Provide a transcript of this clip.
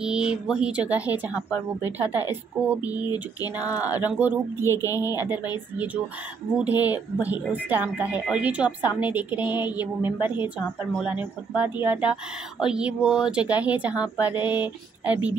ये वही जगह है जहाँ पर वो बैठा था। इसको भी जो कि ना रंगो रूप दिए गए हैं, अदरवाइज़ ये जो वुड है वही उस टाइम का है। और ये जो आप सामने देख रहे हैं ये वो मेंबर है जहाँ पर मौला ने खुतबा दिया था। और ये वो जगह है जहाँ पर बीबी।